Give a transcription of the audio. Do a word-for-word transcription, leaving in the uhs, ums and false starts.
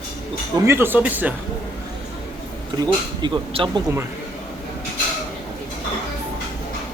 음료도 서비스야. 그리고 이거 짬뽕 국물.